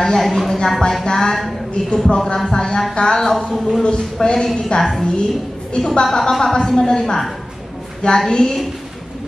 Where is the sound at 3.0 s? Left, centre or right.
Left.